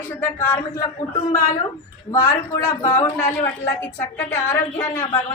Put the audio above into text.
పారిశుద్ధ కార్మికుల కుటుంబాలు వారు కూడా బాగుండాలి, వాటికి చక్కటి ఆరోగ్యాన్ని ఆ భగవంతుడు.